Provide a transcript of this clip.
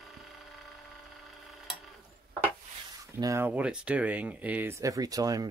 Now what it's doing is every time